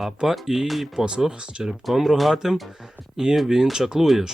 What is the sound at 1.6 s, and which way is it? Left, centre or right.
Speech, centre.